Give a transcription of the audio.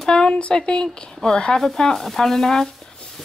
Pounds, I think, or half a pound, a pound and a half.